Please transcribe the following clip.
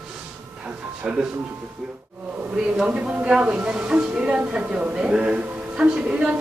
다 잘 됐으면 좋겠고요. 우리 명지분교하고 인연이 31년 차죠, 올해. 네. 31년.